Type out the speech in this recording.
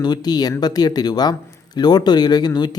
188 രൂപ. ലോട്ട് ഒരു കിലോയ്ക്ക്.